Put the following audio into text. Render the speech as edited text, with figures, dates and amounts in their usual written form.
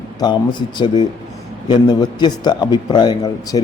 താമസിച്ചത് എന്ന് വ്യത്യസ്ത അഭിപ്രായങ്ങൾ.